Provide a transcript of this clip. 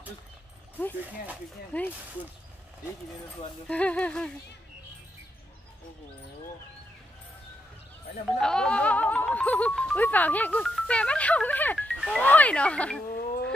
คือแห้ง คือแห้ง เฮ้ย คุณ ดีกินในสวนอยู่ โอ้โห ไปแล้ว ไปแล้ว โอ้ อุ้ย เปล่าแห้ง อุ้ย แม่มาแล้วแม่ โอ้ยเนาะ โอ้